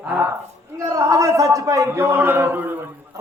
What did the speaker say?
ఇక రాజే చచ్చిపోయి ఇంకెవరున్నారు?